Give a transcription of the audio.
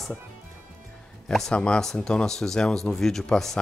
Essa massa, então, nós fizemos no vídeo passado.